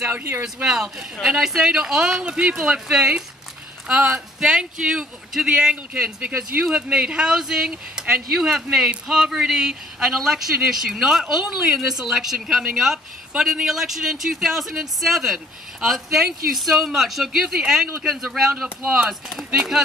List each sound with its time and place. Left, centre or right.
0.1 s speech: right
0.4 s speech: centre